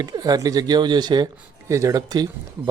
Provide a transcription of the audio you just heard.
આટલી જગ્યાઓ જે છે એ ઝડપથી.